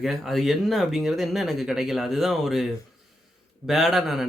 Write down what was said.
அது என்ன அப்படிங்கிறது என்ன எனக்கு கிடைக்கல. அதுதான் ஒரு பேடாக நான்.